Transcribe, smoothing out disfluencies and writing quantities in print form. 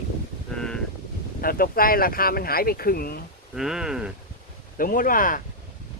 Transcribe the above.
อืม ถ้าตกไซส์ราคามันหายไปครึ่ง อืม สมมติว่า